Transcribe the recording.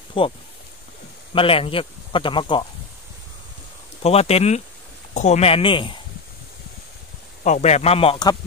พวก แมลงก็จะมาเกาะ เพราะว่าเต็นท์ โคแมนนี่ ออกแบบมาเหมาะครับ